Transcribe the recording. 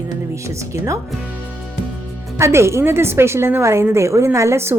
എന്ന് വിശ്വസിക്കുന്നു. അതെ, ഇന്നത്തെ സ്പെഷ്യൽ എന്ന് പറയുന്നത് ഒരു നല്ല